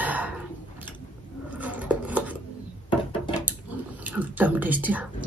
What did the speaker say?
एकदम टेस्टी।